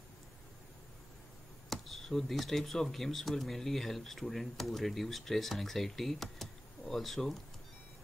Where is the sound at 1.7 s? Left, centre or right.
Centre.